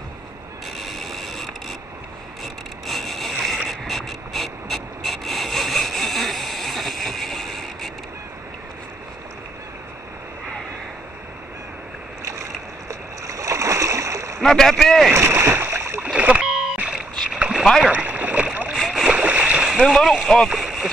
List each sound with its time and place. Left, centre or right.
0.7 s mechanisms: centre
2.4 s boat: centre
12.8 s a sound: right
14.4 s speech: centre
15.2 s splash: right
16.0 s rowboat: centre
16.4 s rowboat: centre
16.7 s rowboat: centre
17.6 s speech: centre
17.9 s rowboat: right
18.7 s boat: centre
19.0 s splash: centre
19.9 s speech: centre